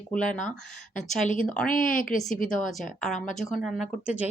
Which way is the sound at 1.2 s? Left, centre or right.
Left.